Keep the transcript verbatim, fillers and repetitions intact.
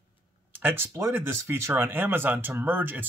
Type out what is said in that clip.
exploited this feature on Amazon to merge its